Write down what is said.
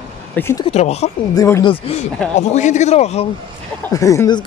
¿Hay gente que trabaja? ¿Te imaginas? ¿A poco hay gente que trabaja, güey?